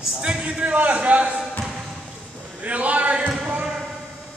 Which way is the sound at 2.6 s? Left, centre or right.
Right.